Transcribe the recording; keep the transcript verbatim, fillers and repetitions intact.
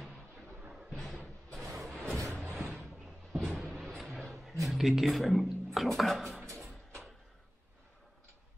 Die G F M-Glocke.